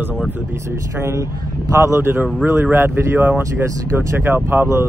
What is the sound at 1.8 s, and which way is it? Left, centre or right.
Speech, right.